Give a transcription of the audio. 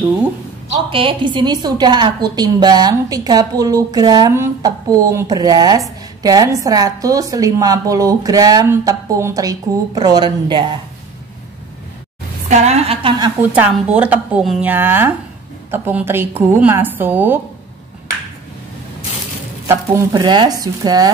Oke, di sini sudah aku timbang 30 gram tepung beras dan 150 gram tepung terigu pro rendah. Sekarang akan aku campur tepungnya. Tepung terigu masuk, tepung beras juga.